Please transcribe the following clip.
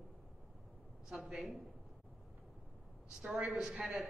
something. Story was kind of